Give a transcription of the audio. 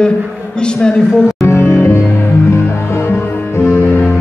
Ismerni fog.